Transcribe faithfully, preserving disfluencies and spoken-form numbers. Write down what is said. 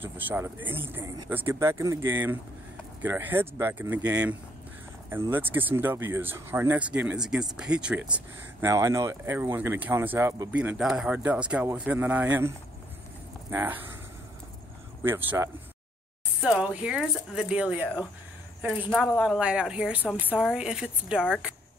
Of a shot of anything. Let's get back in the game, get our heads back in the game, and let's get some W's. Our next game is against the Patriots. Now, I know everyone's gonna count us out, but being a diehard Dallas Cowboy fan that I am, nah, we have a shot. So here's the dealio. There's not a lot of light out here, so I'm sorry if it's dark.